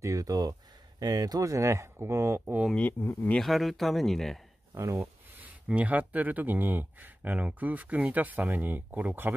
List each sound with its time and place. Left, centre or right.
0.0 s speech: right
2.9 s speech: left
3.3 s speech: centre
4.7 s speech: right
5.7 s speech: right